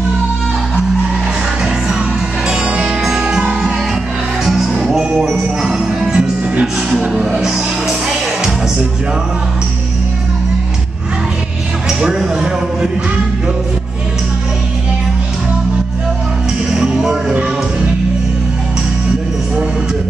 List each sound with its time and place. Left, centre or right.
2.5 s music: centre
4.9 s jingle bell: centre
5.9 s music: centre
6.6 s speech: centre
8.1 s music: centre
16.9 s music: centre